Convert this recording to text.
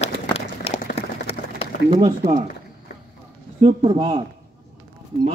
नमस्कार, सुप्रभात।